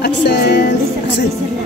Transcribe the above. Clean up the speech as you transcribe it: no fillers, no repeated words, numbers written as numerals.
Axel! Axel!